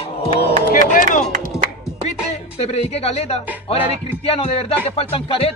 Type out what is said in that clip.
¡Qué bueno! ¿Viste? Te prediqué caleta. Ahora eres cristiano, de verdad te faltan caretas.